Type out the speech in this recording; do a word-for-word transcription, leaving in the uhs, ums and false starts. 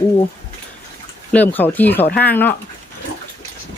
อู เริ่มเข้าที่เข้าทางเนาะ